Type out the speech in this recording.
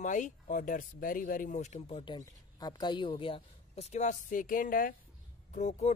Orders, very very most important आपका ये हो गया। उसके बाद सेकेंड है।